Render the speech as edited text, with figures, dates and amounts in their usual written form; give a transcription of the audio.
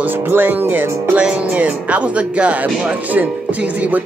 Blingin', blingin'. I was the guy watching Teasy with.